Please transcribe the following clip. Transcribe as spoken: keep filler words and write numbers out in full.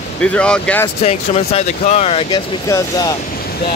These are all gas tanks from inside the car, I guess because uh, the